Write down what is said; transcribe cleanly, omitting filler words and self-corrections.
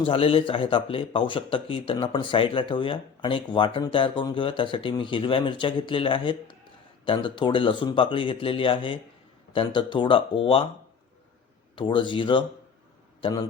झालेलेच आहेत आपले, पाहू शकता की त्यांना आपण साईडला ठेवूया आणि एक वाटण तयार करून घेऊया. त्यासाठी मी हिरव्या मिरच्या घेतलेल्या आहेत, त्यानंतर थोडे लसूण पाकळी घेतलेली आहे, त्यानंतर थोडा ओवा, थोडं जिरं, त्यानंतर.